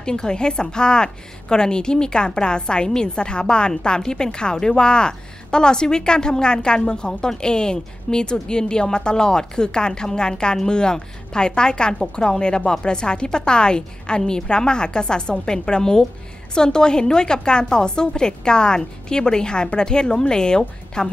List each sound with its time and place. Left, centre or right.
0.0 s a woman's voice: centre